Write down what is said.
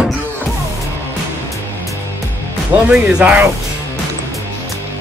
Plumbing is out.